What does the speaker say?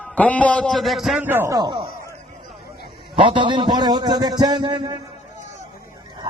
কুম্ভ হচ্ছে, দেখছেন তো? কতদিন পরে হচ্ছে দেখছেন?